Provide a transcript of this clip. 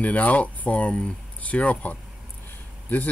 In and out from Zeropod. This